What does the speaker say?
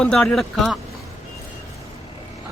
താടിയുടെ.